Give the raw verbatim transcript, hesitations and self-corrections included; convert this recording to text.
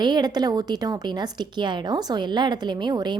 ஒரே இடத்துல ஊற்றிட்டோம் அப்படின்னா ஸ்டிக்கி ஆகிடும். ஸோ எல்லா இடத்துலையுமே ஒரே.